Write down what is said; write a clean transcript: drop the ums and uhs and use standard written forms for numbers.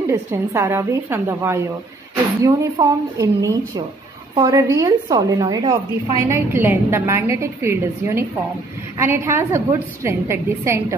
Distance are away from the wire is uniform in nature. For a real solenoid of the finite length, the magnetic field is uniform and it has a good strength at the center.